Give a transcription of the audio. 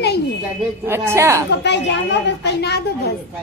नहीं है। अच्छा। उनको पैजामा बस पहना दो बस।